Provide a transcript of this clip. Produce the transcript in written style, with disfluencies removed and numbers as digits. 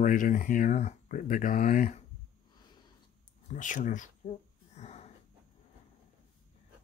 Right in here, great big eye. Sort of.